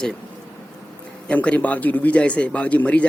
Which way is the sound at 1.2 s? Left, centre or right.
Left.